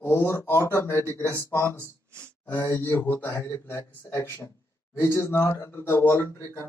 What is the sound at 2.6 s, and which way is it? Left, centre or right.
Speech, left.